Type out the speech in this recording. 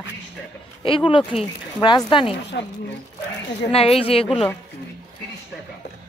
এইগুলো কি ব্রাশদানি? না, এই যে এগুলো।